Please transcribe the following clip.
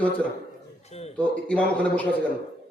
হচ্ছে না? তো ইমাম ওখানে বসে আছে কেন?